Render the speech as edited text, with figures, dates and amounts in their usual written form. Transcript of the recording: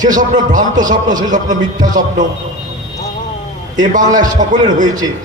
সে স্বপ্ন ভ্রান্ত স্বপ্ন, সে স্বপ্ন মিথ্যা স্বপ্ন। এ বাংলায় সকলের হয়েছে।